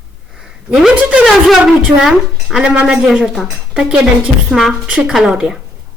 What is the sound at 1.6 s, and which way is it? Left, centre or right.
A woman's voice, centre.